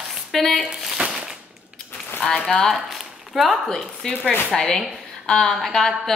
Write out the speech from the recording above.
Spinach. I got broccoli, super exciting. I got the